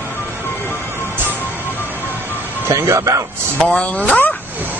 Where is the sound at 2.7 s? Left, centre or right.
Right.